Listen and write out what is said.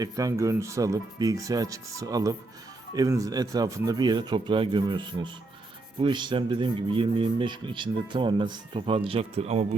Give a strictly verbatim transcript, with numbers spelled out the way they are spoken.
Ekran görüntüsü alıp, bilgisayar çıktısı alıp evinizin etrafında bir yere toprağa gömüyorsunuz. Bu işlem dediğim gibi yirmi yirmi beş gün içinde tamamen sizi toparlayacaktır ama bu